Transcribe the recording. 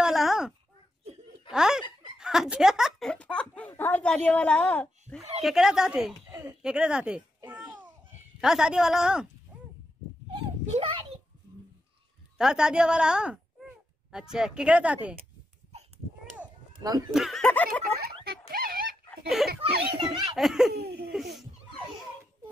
वाला हो? हाँ? अच्छा, हाँ, शादी वाला हो। केकरा साथे? केकरा साथे? हाँ, शादी वाला हो? हाँ, शादी वाला हो। अच्छा, केकरा साथे? मम्मी।